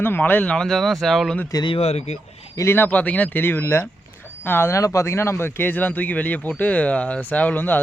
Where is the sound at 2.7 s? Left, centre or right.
Left.